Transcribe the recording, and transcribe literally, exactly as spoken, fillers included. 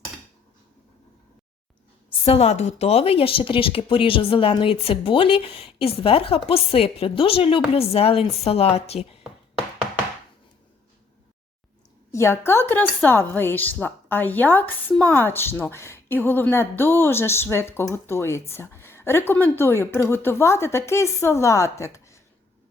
Салат готовий, я ще трішки поріжу зеленої цибулі і зверху посиплю. Дуже люблю зелень в салаті. Яка краса вийшла, а як смачно! І головне, дуже швидко готується. Рекомендую приготувати такий салатик.